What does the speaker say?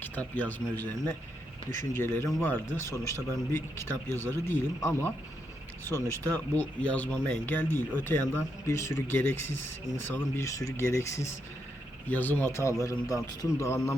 Kitap yazma üzerine düşüncelerim vardı. Sonuçta ben bir kitap yazarı değilim ama sonuçta bu yazmama engel değil. Öte yandan bir sürü gereksiz insanın bir sürü gereksiz yazım hatalarından tutun da anlam